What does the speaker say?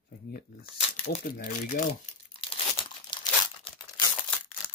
If I can get this open, there we go.